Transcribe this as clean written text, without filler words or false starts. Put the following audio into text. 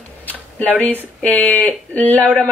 Laura.